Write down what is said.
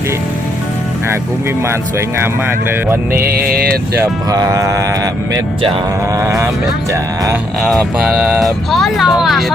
ที่ หาดคุ้งวิมานสวยงามมากเลย วันนี้จะพา แม่จ๋า แม่จ๋า พา เพราะเราอ่ะ